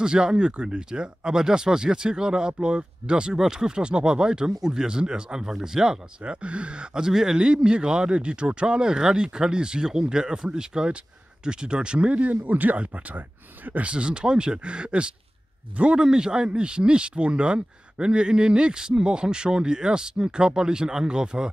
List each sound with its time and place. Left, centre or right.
0.0 s a man's voice: right
6.2 s a man's voice: right
13.8 s a man's voice: right